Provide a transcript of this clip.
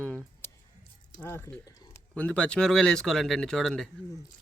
ఆకలి. ముందు పచ్చిమిరపకాయలు వేసుకోవాలంటండి చూడండి.